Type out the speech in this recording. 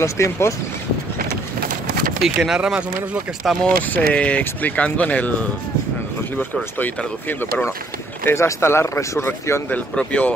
Los tiempos, y que narra más o menos lo que estamos explicando en los libros que os estoy traduciendo, pero bueno, es hasta la resurrección del propio